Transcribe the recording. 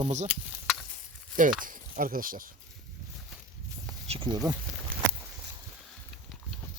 Evet arkadaşlar. Çıkıyorum.